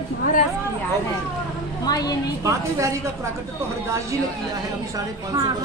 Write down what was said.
महाराज किया है। माँ ये नहीं। बांके बिहारी का प्राकट्य तो हरिदास जी ने किया है अभी 550।